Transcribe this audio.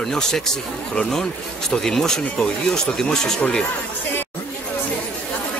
Έως 6 χρονών στο δημόσιο νηπιαγωγείο, στο δημόσιο σχολείο.